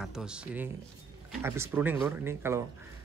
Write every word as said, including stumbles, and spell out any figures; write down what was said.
Ini habis pruning, lur. Ini kalau.